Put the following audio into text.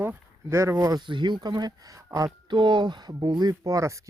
Дерево з гілками, а то були паростки.